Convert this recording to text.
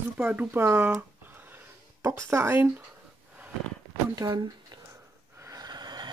Super duper Box da ein. Und dann.